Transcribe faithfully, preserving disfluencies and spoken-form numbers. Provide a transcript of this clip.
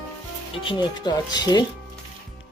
এখানে একটা আছে।